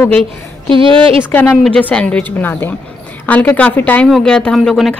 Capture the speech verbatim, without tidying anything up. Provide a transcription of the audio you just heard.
हो गई कि ये इसका नाम मुझे सैंडविच बना दें। हालांकि काफ़ी टाइम हो गया था हम लोगों ने।